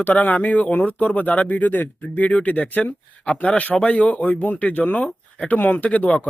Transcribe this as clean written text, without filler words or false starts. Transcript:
সুতরাং আমি অনুরোধ করব, যারা ভিডিওটি দেখছেন আপনারা সবাইও ওই বোনটির জন্য একটু মন থেকে দোয়া করেন।